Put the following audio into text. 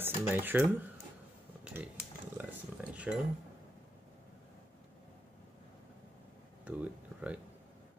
Let's measure. Okay, let's measure. Do it right.